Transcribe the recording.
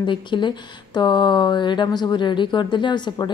ଦେଖିଲେ ତ ଏଇଟା ମୁଁ ସବୁ ରେଡ଼ି କରିଦେଲି। ଆଉ ସେପଟେ।